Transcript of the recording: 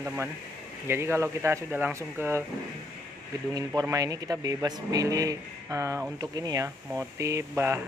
Teman. Jadi kalau kita sudah langsung ke gedung Informa ini, kita bebas pilih untuk ini ya, motif, bahan.